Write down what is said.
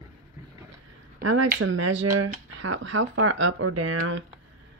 I like to measure how far up or down.